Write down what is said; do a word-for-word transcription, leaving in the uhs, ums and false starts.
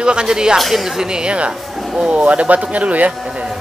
Juga akan jadi yakin ke sini, ya nggak? Oh, ada batuknya dulu ya.